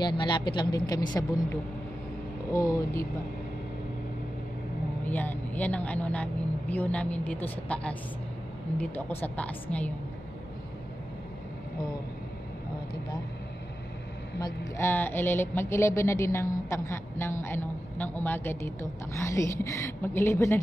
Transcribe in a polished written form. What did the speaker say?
Yan, malapit lang din kami sa bundok. Oh, di ba? Oh, yan. Yan ang ano namin, view namin dito sa taas. Nandito ako sa taas ngayon. Oh, di ba? Mag 11 na din ng umaga dito, tanghali. Mag 11 na.